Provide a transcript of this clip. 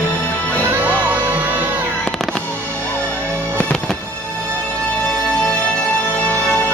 Between Lake Huron and Lake Huron.